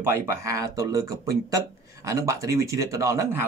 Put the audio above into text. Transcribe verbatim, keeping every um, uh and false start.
វាយប្រហារទៅលើក្រពេញទឹក អានឹងបាក់តេរីវាជ្រៀតទៅដល់ហ្នឹងហៅ។